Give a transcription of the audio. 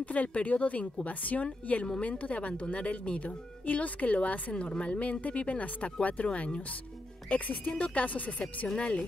Entre el periodo de incubación y el momento de abandonar el nido, y los que lo hacen normalmente viven hasta 4 años, existiendo casos excepcionales.